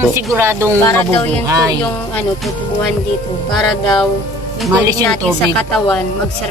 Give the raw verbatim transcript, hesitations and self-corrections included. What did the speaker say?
Siguradong Para daw yun po mabubuhay. yung ano, tutubuhan dito. Para daw yung tubig Malis yung natin sa tubig. katawan, mag